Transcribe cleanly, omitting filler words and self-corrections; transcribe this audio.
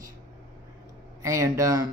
And